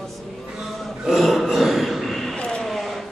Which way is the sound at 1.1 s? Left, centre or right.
Centre.